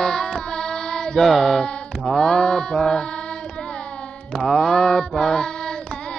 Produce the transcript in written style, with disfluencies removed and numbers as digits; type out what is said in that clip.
గ ధ ప ధ ప.